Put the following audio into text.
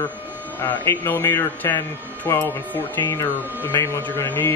8mm, 10, 12, and 14 are the main ones you're going to need.